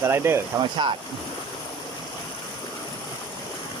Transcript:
สไลเดอร์ธรรมชาติ